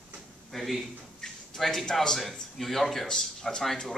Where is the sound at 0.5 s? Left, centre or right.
Centre.